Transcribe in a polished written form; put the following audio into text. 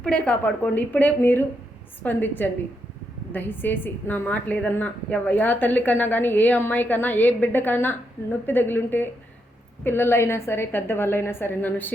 ఇప్పుడే కాపాడుకోండి, ఇప్పుడే మీరు స్పందించండి. దయచేసి నా మాట లేదన్నా ఏ తల్లికన్నా కానీ, ఏ అమ్మాయికన్నా, ఏ బిడ్డకన్నా నొప్పి తగిలింటే పిల్లలైనా సరే పెద్దవాళ్ళైనా సరే నన్ను.